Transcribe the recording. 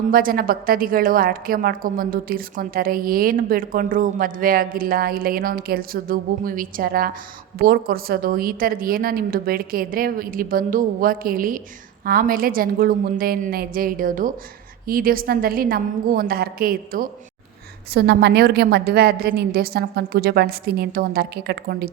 ತುಂಬ ಜನ ಭಕ್ತಾದಿಗಳು ಹರಕೆ ಮಾಡ್ಕೊಂಬಂದು ತೀರಿಸ್ಕೊತಾರೆ. ಏನು ಬೇಡ್ಕೊಂಡ್ರು ಮದುವೆ ಆಗಿಲ್ಲ, ಇಲ್ಲ ಏನೋ ಒಂದು ಕೆಲಸದ್ದು, ಭೂಮಿ ವಿಚಾರ, ಬೋರ್ ಕೊರ್ಸೋದು, ಈ ಥರದ್ದು ಏನೋ ನಿಮ್ಮದು ಬೇಡಿಕೆ ಇದ್ದರೆ ಇಲ್ಲಿ ಬಂದು ಹೂವು ಕೇಳಿ ಆಮೇಲೆ ಜನಗಳು ಮುಂದೆ ಹೆಜ್ಜೆ ಇಡೋದು. ಈ ದೇವಸ್ಥಾನದಲ್ಲಿ ನಮಗೂ ಒಂದು ಹರಕೆ ಇತ್ತು. ಸೊ ನಮ್ಮ ಮನೆಯವ್ರಿಗೆ ಮದುವೆ ಆದರೆ ನಿನ್ನ ದೇವಸ್ಥಾನಕ್ಕೆ ಬಂದು ಪೂಜೆ ಮಾಡಿಸ್ತೀನಿ ಅಂತ ಒಂದು ಹರಕೆ ಕಟ್ಕೊಂಡಿದ್ದು.